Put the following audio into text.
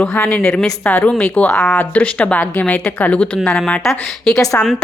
గృహాన్ని నిర్మిస్తారు. మీకు ఆ అదృష్ట భాగ్యం అయితే కలుగుతుందన్నమాట. ఇక.